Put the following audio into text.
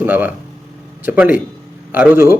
చెప్పండి. ఆ రోజు.